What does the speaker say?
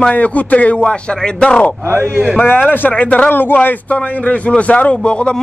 Ku tegey waa sharci darro. Magaalo sharci darro lagu haystona in ra'iisul wasaaruhu booqdo.